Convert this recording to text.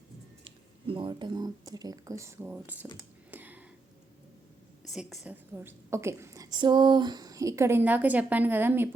Bottom of the deck, Swords, Six of Swords. Okay, so ఇక్కడ ఇందాక చెప్పాను కదా మీ.